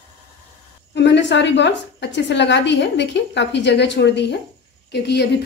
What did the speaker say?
मैंने सारी बॉल्स अच्छे से लगा दी है। देखिए काफ़ी जगह छोड़ दी है क्योंकि ये अभी।